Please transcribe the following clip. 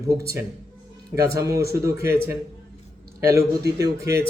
ভুগছেন, গাছামো ওষুধও খেয়েছেন, অ্যালোপ্যাথিতেও খেয়েছেন।